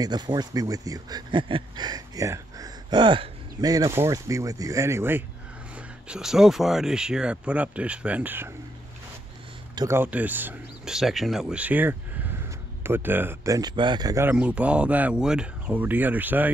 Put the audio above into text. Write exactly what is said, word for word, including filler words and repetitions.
May the fourth be with you. Yeah. Uh, may the fourth be with you. Anyway, so, so far this year I put up this fence, took out this section that was here, put the bench back. I gotta move all that wood over the other side.